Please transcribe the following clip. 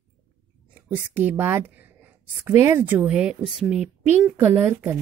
उसके बाद स्क्वायर जो है उसमें पिंक कलर करना।